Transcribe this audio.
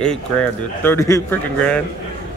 Grand, dude. 38 freaking grand.